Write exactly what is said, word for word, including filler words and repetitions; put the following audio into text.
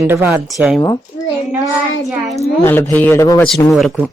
రెండవ అధ్యాయము రెండవ అధ్యాయము నలభై ఏడవ వచనము వరకు.